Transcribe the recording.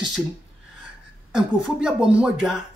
Hyehyɛ mu. Nkurɔfoɔ bi abɔ wɔn ho adwaa.